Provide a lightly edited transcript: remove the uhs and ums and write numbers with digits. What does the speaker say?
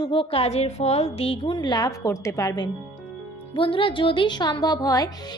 শুভ কাজের ফল দ্বিগুণ লাভ করতে পারবেন। বন্ধুরা, যদি সম্ভব হয়